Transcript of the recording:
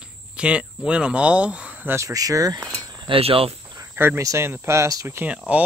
Can't win them all, that's for sure. As y'all heard me say in the past, we can't all.